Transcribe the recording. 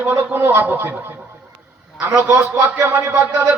বলো, কোনো আপত্তি নেই। আমরা গৌস পাককে মানি বাগদাদের।